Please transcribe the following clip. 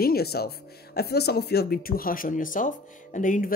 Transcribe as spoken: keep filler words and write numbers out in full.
yourself. I feel some of you have been too harsh on yourself, and the universe